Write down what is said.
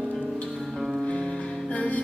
Of